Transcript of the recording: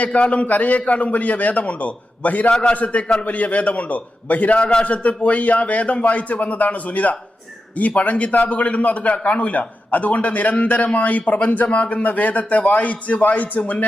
ക്കാളും കരയേക്കാളും വലിയ വേദമുണ്ടോ? ബഹിരാകാശത്തേക്കാൾ വലിയ വേദമുണ്ടോ? ബഹിരാകാശത്ത് പോയി ആ വേദം വായിച്ച് വന്നതാണ് സുനിത. ഈ പഴങ്കിതാബുകളിലൊന്നും അത് കാണൂല. അതുകൊണ്ട് നിരന്തരമായി പ്രപഞ്ചമാകുന്ന വേദത്തെ വായിച്ച് വായിച്ച് മുന്നേ.